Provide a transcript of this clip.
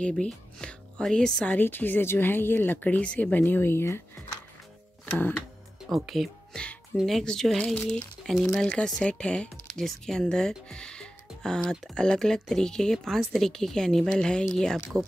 ये भी। और ये सारी चीज़ें जो हैं ये लकड़ी से बनी हुई हैं। ओके, नेक्स्ट जो है ये एनिमल का सेट है जिसके अंदर अलग अलग तरीके के 5 तरीके के एनिमल है। ये आपको।